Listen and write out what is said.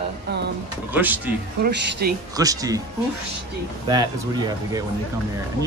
Rösti. Rösti. Rösti. Rösti. That is what you have to get when you come here. And